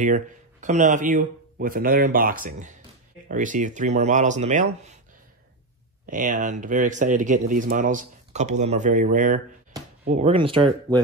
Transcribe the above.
Here, coming off you with another unboxing. I received three more models in the mail, and very excited to get into these models. A couple of them are very rare. Well, we're going to start with